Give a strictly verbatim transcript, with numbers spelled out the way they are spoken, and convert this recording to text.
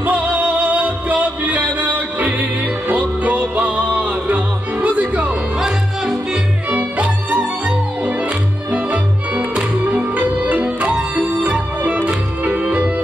Podkowienki od Kowara. Muzyko!